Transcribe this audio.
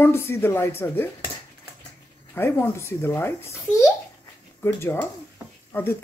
Want to see the lights, Adit. I want to see the lights. See? Good job. Adit.